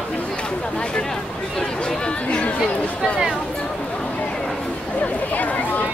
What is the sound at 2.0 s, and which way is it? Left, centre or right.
Chatter, left.